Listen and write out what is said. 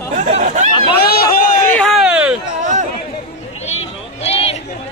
बगल में पोखरी है।